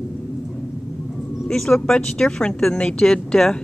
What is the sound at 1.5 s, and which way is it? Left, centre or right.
Speech, centre.